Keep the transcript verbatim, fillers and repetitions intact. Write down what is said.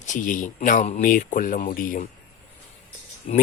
நாம் மேற்கொள்ள முடியும்.